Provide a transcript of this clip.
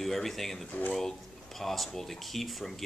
Do everything in the world possible to keep from